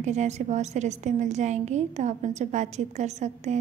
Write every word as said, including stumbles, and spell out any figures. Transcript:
के जैसे बहुत से रिश्ते मिल जाएंगे, तो आप उनसे बातचीत कर सकते हैं।